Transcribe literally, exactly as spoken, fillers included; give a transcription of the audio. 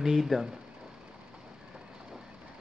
Need them.